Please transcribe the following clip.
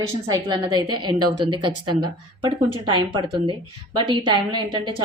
Cycle అన్నది అయితే end అవుతుంది ఖచ్చితంగా. బట్ కొంచెం టైం పడుతుంది. బట్ ఈ టైంలో ఏంటంటే